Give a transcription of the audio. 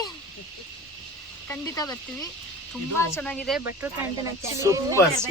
ಖಂಡಿತ ಬರ್ತೀವಿ. ತುಂಬಾ ಚೆನ್ನಾಗಿದೆ ಭಟ್ರು canteen actually. Super.